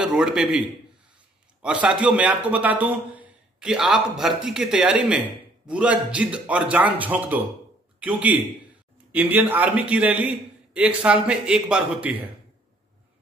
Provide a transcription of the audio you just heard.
Road पे भी। और साथियों, मैं आपको बता दूं कि आप भर्ती की तैयारी में पूरा जिद और जान झोंक दो, क्योंकि इंडियन आर्मी की रैली एक साल में एक बार होती है।